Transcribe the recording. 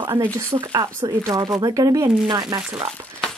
And they just look absolutely adorable. They're going to be a nightmare to wrap.